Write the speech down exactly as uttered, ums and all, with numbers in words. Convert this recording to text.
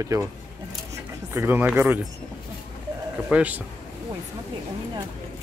Тело. Когда на огороде копаешься? Ой, смотри, у меня.